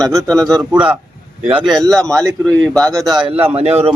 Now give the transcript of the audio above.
ನಗರತನದವರು ಕೂಡ ಈಗಾಗಲೇ ಎಲ್ಲ ಮಾಲೀಕರು, ಈ ಭಾಗದ ಎಲ್ಲ ಮನೆಯವರು.